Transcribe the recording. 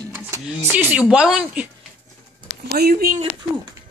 Seriously, why are you being a poop?